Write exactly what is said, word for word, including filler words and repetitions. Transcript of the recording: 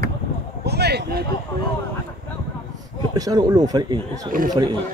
اساله قول له فريق إيه، اساله قول له فريق إيه.